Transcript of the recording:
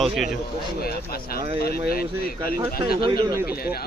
થયો છે. હા, એમાં એવું છે, કાલે ખુલ્લું પડ્યું ને તો.